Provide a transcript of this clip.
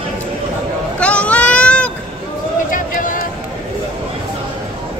Go, Luke! Good job, Gemma.